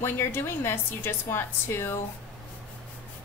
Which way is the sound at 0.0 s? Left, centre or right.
Left.